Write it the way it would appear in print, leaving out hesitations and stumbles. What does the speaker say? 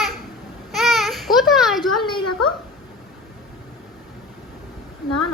কোথায় জল নেই দেখো। না।